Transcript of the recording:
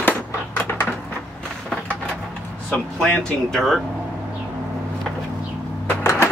Some planting dirt.